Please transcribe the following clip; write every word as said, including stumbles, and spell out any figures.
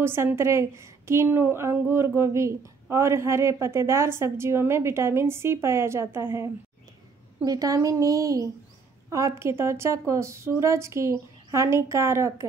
संतरे, कीनू, अंगूर, गोभी और हरे पत्तेदार सब्जियों में विटामिन सी पाया जाता है। विटामिन ई आपकी त्वचा को सूरज की हानिकारक।